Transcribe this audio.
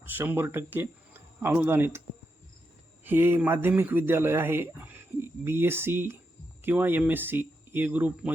100% अनुदानित हे माध्यमिक विद्यालय आहे. BSc किंवा MSc ए ग्रुपमध्ये.